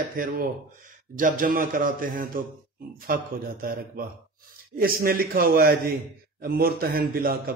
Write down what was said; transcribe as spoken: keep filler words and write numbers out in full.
फिर वो जब जमा कराते हैं तो फक हो जाता है रकबा। इसमें लिखा हुआ है जी मुर्तहन बिला।